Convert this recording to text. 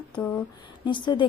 তো নিশ্চয়ই।